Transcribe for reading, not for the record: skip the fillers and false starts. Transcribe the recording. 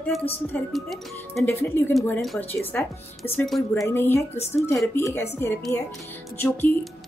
हैं crystal therapy पे, then definitely you can go ahead and purchase that. इसमें कोई बुराई नहीं है। क्रिस्टल थेरेपी एक ऐसी थेरेपी है जो कि